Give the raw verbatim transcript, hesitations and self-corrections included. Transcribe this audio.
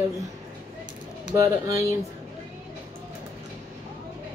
Butter, onions.